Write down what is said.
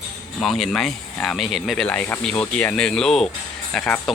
มองเห็นไหมไม่เห็นไม่เป็นไรครับ มีหัวเกียร์1ลูกนะครับตรง